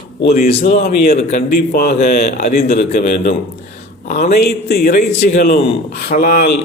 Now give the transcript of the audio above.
ஒரு இஸ்லாமியர் கண்டிப்பாக அறிந்திருக்க வேண்டும். அனைத்து இறைச்சிகளும் ஹலால்.